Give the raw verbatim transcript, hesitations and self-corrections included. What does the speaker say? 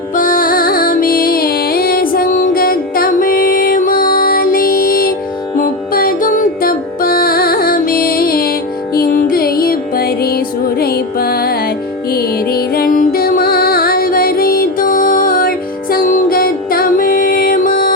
தப்பாமே. சங்கத்தமிழ் மாலை முப்பதும் தப்பாமே. இங்கு இப்பரிசுரைப்பார் ஈரிரண்டு மால்வரை தோள் சங்கத்தமிழ்.